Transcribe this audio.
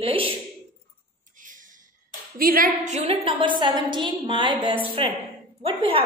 English. We read unit number 17, My Best Friend. What we have